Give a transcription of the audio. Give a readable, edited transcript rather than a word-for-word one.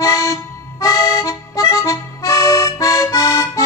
(no speech)